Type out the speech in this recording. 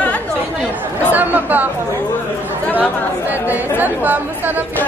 Sa inyo. Kasama ba ako? Kasama ka. Pwede. Saan ba? Masarap yun.